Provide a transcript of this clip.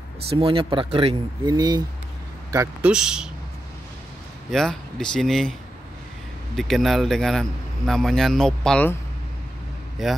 Semuanya pada kering. Ini kaktus ya, di sini dikenal dengan namanya nopal ya.